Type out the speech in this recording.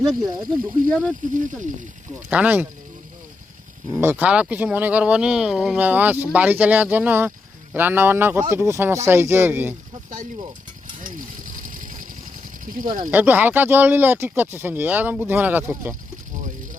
ঢুকে যাবে, পিছনে চালিয়ে। কানাই, খারাপ কিছু মনে করবো নি, আমার বাড়ি চালানোর জন্য রান্না বান্না করতে একটু সমস্যা হয়েছে আর কি। কিছু করার নেই। একটু হালকা জল দিলে ঠিক করছে সঞ্জয়, একদম বুদ্ধিমানের কাজ করছো।